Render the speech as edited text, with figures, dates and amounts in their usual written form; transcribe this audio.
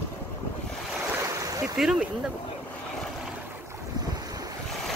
திரும்பி இந்த.